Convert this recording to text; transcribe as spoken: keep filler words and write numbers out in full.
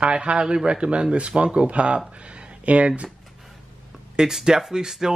I highly recommend this Funko Pop, and it's definitely still